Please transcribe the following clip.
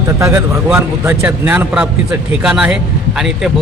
तथागत भगवान बुद्धाच्या ज्ञानप्राप्तीचं ठिकाण आहे आणि ते.